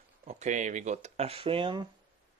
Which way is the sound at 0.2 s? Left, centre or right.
Right.